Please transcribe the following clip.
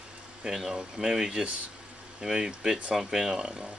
You know, maybe bit something, I don't know.